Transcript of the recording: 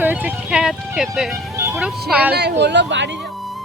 হয়েছে খ্যাত খেতে, পুরো ফালতু। হলো বাড়ি।